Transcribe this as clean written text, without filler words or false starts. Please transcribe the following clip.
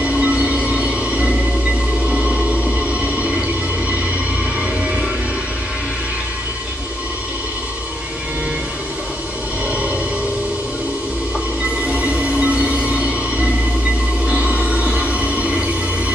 (no speech)